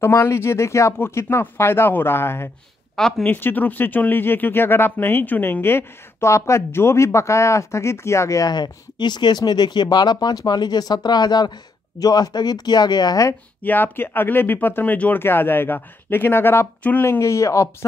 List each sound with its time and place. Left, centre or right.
0.0 s speech: left
3.0 s speech: centre
3.3 s speech: left
8.5 s speech: left
13.6 s speech: left